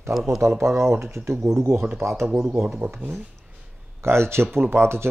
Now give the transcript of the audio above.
తలకు తలపాగా ఒకటి చుట్టి, గొడుగు ఒకటి, పాత గొడుగు ఒకటి పట్టుకుని, చెప్పులు పాత.